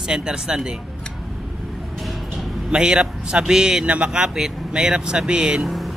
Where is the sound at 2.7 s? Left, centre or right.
Centre.